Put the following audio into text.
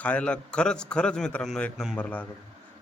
खायला खरंच खरंच मित्रांनो एक नंबर लागत.